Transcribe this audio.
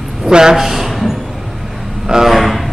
Flash.